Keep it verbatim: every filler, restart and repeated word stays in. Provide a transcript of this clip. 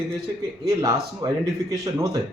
છે કે એ લાશનું આઈડેન્ટિફિકેશન ન થાય.